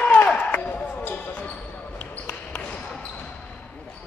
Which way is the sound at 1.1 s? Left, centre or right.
Left.